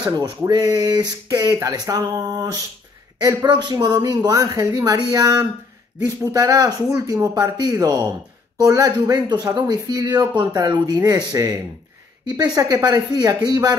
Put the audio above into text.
Amigos culés, ¿qué tal estamos? El próximo domingo Ángel Di María disputará su último partido con la Juventus a domicilio contra el Udinese. Y pese a que parecía que iba a